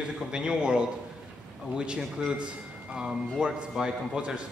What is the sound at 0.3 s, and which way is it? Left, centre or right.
A man's voice, centre.